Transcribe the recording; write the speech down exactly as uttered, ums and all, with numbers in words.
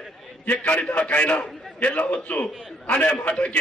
ఎక్కడి దాకైనా వెళ్ళవచ్చు అనే మాటకి.